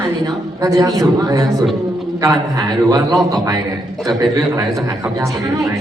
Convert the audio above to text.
เลยเนาะ น่าจะยากสุดน่าจะยากสุดกำลังหาดูว่ารอบต่อไปเนี่ยจะเป็นเรื่องอะไรจะหาคำยากกว่านี้ไหม